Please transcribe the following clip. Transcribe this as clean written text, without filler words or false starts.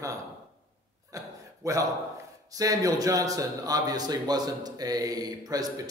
Come. Well, Samuel Johnson obviously wasn't a Presbyterian.